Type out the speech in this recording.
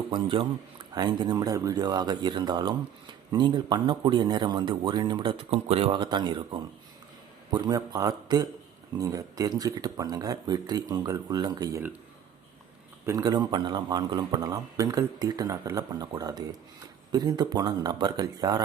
கொஞ்சம் 5 நிமிட வீடியோவாக இருந்தாலும் நீங்கள் பண்ணக்கூடிய நேரம் வந்து 1 நிமிடத்துக்கும் குறைவாகத்தான் இருக்கும். பொறுமையாக பார்த்து நீங்கள் தெரிஞ்சுக்கிட்டு பண்ணுங்கள். வெற்றி உங்கள் உள்ளங்கையில். பெண்களும் பண்ணலாம், ஆண்களும் பண்ணலாம். பெண்கள் தீட்டு நாட்களில் பண்ணக்கூடாது. பிரிந்து போன நபர்கள் யார்?